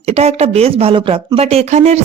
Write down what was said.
এটা একটা বেশ ভালো প্রাপ্তি। বাট এখানের